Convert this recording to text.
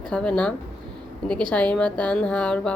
খাবে না। এদিকে শাহিমা তানহা ওর।